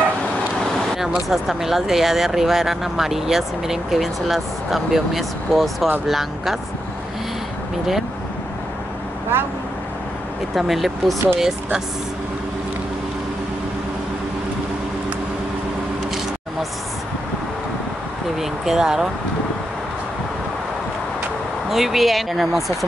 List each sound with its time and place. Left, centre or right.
1.3 s speech: centre
9.3 s speech: right
10.5 s speech: centre
18.4 s speech: centre
21.6 s speech: centre